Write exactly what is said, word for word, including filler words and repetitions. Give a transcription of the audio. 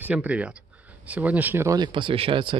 Всем привет! Сегодняшний ролик посвящается